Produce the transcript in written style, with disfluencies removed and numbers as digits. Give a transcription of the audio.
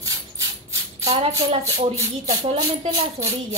Para que las orillitas, solamente las orillas.